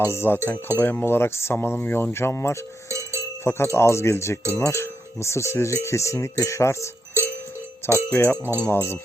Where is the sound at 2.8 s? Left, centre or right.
Right.